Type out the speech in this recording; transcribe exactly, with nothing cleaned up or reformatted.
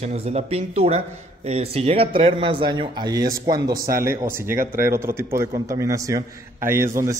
De la pintura. Eh, si llega a traer más daño, ahí es cuando sale, o si llega a traer otro tipo de contaminación, ahí es donde